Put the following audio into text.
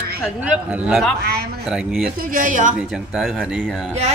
ត្រីងៀត លឹកត្រីងៀតនេះអញ្ចឹងទៅហើយនេះ។